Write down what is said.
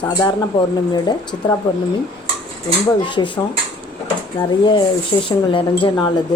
சாதாரண பௌர்ணமியோட சித்ரா பௌர்ணமி ரொம்ப விசேஷம். நிறைய விசேஷங்கள் நிறைஞ்ச நாள் அது.